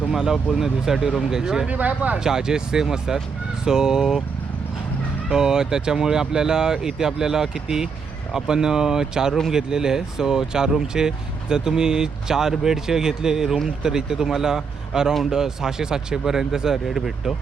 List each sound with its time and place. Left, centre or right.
0.1 s a man's voice: centre
1.6 s speech: right
2.1 s a man's voice: right
5.3 s a man's voice: right